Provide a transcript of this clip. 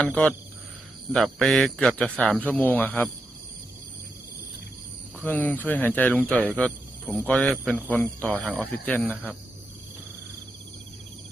ก็ ดับไปเกือบจะ3 ชั่วโมงอะครับ เครื่องช่วยหายใจลุงจ่อยก็ผมก็ได้เป็นคนต่อถังออกซิเจนนะครับ